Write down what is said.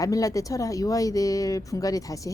아밀라테 철화 요 아이들 분갈이 다시.